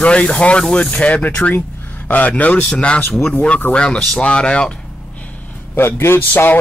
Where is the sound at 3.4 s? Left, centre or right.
Left.